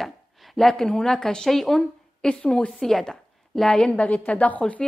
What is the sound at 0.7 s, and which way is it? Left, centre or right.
A woman's voice, centre.